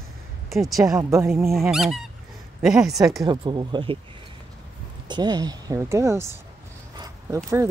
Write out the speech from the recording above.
Good job, buddy man. That's a good boy. Okay, here it goes. A little further.